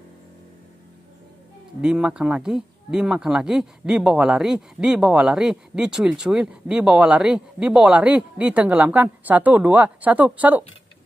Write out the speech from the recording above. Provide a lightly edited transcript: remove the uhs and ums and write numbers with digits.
Dimakan lagi, dimakan lagi, dibawa lari, dibawa lari, dicuil-cuil, dibawa lari, dibawa lari, ditenggelamkan. 1, 2, 1, 1.